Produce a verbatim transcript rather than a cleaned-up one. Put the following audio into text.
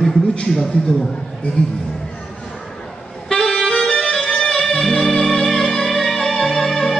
Colucci dal titolo Edilio.